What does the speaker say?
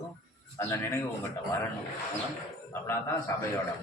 அந்த நினைவு உங்கள்கிட்ட வரணும். அப்படின்னா தான் சபையோட.